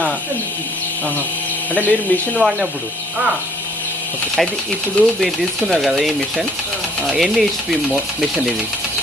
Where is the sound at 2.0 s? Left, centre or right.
Left.